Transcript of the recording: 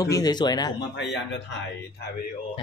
ลูกยิงสวยๆนะ ผมมาพยายามจะถ่ายวิดีโอ